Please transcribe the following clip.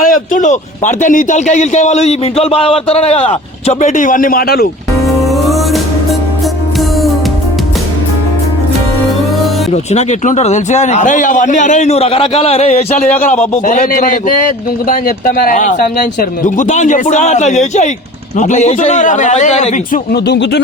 చెప్తుండు పడితే నీ తలకాయ గిలకాయ వాళ్ళు ఈ ఇంట్లో బాధపడతారనే కదా చెప్పేటి ఇవన్నీ మాటలు. ఇప్పుడు వచ్చినాక ఎట్లుంటారు తెలుసు కానీ. అరే అవన్నీ, అరే నువ్వు రకరకాల అరే వేషాలు వేయకరా బాబు, గుళ్ళ చెప్తున్నా నీకు. నేనైతే దుంకుతా అని చెప్తా, మరి ఆయనకి సంజాయించారు మీరు. దుంకుతా అని చెప్పుడు కాదు, అట్లా చేసేయి. నువ్వు అట్లా చేసేయి, దుంకుతున్నావురా భయ్, అదే అర్థమైతుందా నీకు? ఫిక్స్. నువ్వు దుంకుతున్నావు.